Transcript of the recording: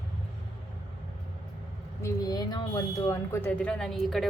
ನೀವು ಏನೋ ಒಂದು ಅನ್ಕೋತಾ ಇದ್ದೀರಾ, ನಾನು ಈ ಕಡೆ.